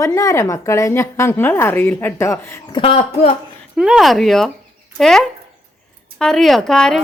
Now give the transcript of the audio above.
പൊന്നാര മക്കളെ, ഞങ്ങളറിയില്ല കേട്ടോ. കാക്കുവ, നിങ്ങളറിയോ? അറിയോ കാര്യം?